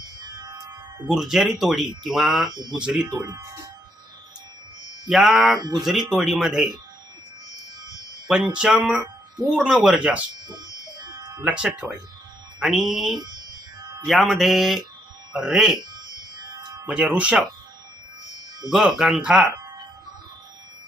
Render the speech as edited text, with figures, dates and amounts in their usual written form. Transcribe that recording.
गुर्जरी तोडी किंवा गुजरी तोडी. या गुजरी तोडीमध्ये पंचम पूर्ण वर्ज असतो, लक्षात ठेवायचं. आणि यामध्ये रे म्हणजे ऋषभ, ग गांधार.